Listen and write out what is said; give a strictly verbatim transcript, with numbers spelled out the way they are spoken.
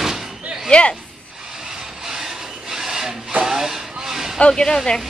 Yes. And five. Oh, get out of there.